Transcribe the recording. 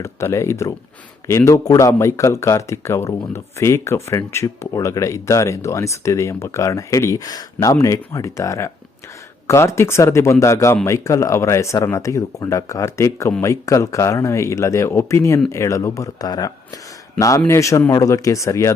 ನೀಡುತ್ತಲೇ ಇದ್ರು. ಎಂದೂ ಕೂಡ ಮೈಕಲ್ ಕಾರ್ತಿಕ್ ಅವರು ಒಂದು ಫೇಕ್ ಫ್ರೆಂಡ್ಶಿಪ್ ಒಳಗಡೆ ಇದ್ದಾರೆ ಎಂದು ಅನಿಸುತ್ತಿದೆ ಎಂಬ ಕಾರಣ ಹೇಳಿ ನಾಮಿನೇಟ್ ಮಾಡಿದ್ದಾರೆ. ಕಾರ್ತಿಕ್ ಸರದಿ ಬಂದಾಗ ಮೈಕಲ್ ಅವರ ಹೆಸರನ್ನು ತೆಗೆದುಕೊಂಡ ಕಾರ್ತಿಕ್, ಮೈಕಲ್ ಕಾರಣವೇ ಇಲ್ಲದೆ ಒಪಿನಿಯನ್ ಹೇಳಲು ಬರುತ್ತಾರೆ. ನಾಮಿನೇಷನ್ ಮಾಡೋದಕ್ಕೆ ಸರಿಯಾದ.